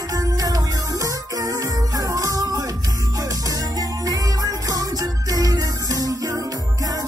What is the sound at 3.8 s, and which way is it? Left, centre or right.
Music, right.